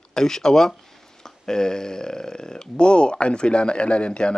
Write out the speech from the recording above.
ئەویش ئەوە بۆ عین فعلانە ئیعلالیان تیانە.